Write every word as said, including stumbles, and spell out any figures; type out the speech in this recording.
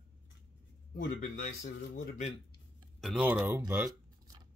Would have been nice if it would have been an auto, but.